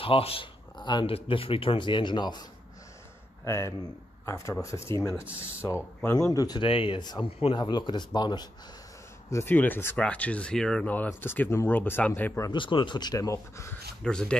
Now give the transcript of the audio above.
Hot, and it literally turns the engine off after about 15 minutes. So what I'm going to do today is I'm going to have a look at this bonnet. There's a few little scratches here and all. I've just given them a rub of sandpaper. I'm just going to touch them up. There's a dent.